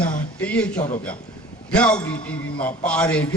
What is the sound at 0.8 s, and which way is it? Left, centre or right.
Speech, left.